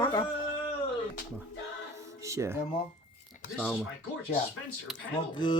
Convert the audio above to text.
ရှယ်စားအောင်ပါ။ My gorgeous Spencer panel.